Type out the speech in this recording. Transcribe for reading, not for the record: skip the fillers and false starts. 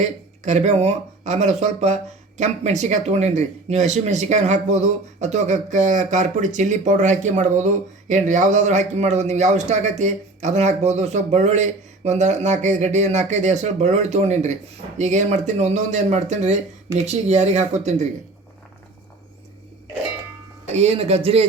ಕರಿಬೇವು, ಆಮೇಲೆ ಸ್ವಲ್ಪ ಕೆಂಪು ಮೆಣ್ಸಿನ್ಕಾಯಿ ತೊಗೊಂಡೇನಿ ರೀ. ನೀವು ಹಸಿ ಮೆಣ್ಸಿನ್ಕಾಯಿನ ಹಾಕ್ಬೋದು ಅಥವಾ ಖಾರ ಪುಡಿ, ಚಿಲ್ಲಿ ಪೌಡ್ರ್ ಹಾಕಿ ಮಾಡ್ಬೋದು ಏನು ರೀ, ಯಾವುದಾದ್ರೂ ಹಾಕಿ ಮಾಡ್ಬೋದು. ನೀವು ಯಾವ ಇಷ್ಟ ಆಗತ್ತಿ ಅದನ್ನು ಹಾಕ್ಬೋದು. ಸ್ವಲ್ಪ ಬೆಳ್ಳುಳ್ಳಿ ಒಂದು ನಾಲ್ಕೈದು ಗಡ್ಡೆ, ನಾಲ್ಕೈದು ಹೆಸರು ಬೆಳ್ಳುಳ್ಳಿ ತೊಗೊಂಡೇನಿ ರೀ. ಈಗ ಏನು ಮಾಡ್ತೀನಿ, ಒಂದೊಂದು ಏನು ಮಾಡ್ತೀನಿ ರೀ, ಮಿಕ್ಸಿಗೆ ಯಾರಿಗೆ ಹಾಕೋತೀನಿ ರೀ. ಈಗ ಏನು ಗಜ್ಜರಿ.